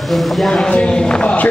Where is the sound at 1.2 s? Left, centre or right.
Left.